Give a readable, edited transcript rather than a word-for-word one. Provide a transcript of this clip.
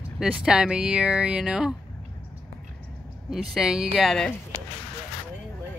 This time of year, you know. He's saying you gotta.